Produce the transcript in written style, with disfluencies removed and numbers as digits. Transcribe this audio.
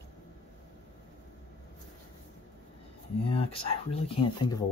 Yeah, because I really can't think of a